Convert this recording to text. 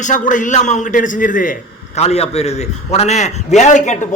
பைசா கூட இல்லாம அவங்ககிட்ட என்ன செஞ்சிருது, காலியா போயிருது. உடனே வேலை கேட்டு.